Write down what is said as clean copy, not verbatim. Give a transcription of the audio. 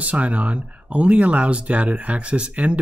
Sign-On only allows data to access end